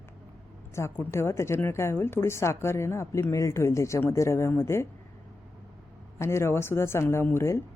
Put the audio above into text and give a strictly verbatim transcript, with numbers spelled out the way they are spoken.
झाकून ठेवा. त्याच्यामुळे काय होईल, थोडी साखर आहे ना आपली मेल्ट होईल त्याच्यामध्ये, रव्यामध्ये, आणि रवासुद्धा चांगला मुरेल.